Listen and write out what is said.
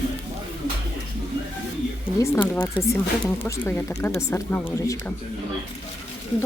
Дійсно, 27 гривень коштує така десертна ложечка.